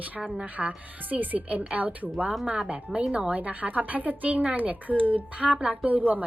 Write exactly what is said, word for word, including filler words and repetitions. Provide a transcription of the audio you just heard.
นะคะสี่สิบมิลลิลิตร ถือว่ามาแบบไม่น้อยนะคะความ packaging นางเนี่ยคือภาพลักษณ์โดยรวม